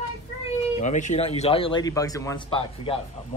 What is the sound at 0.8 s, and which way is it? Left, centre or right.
A woman's voice, left.